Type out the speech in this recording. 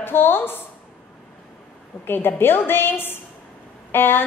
Tombs, okay, the buildings, and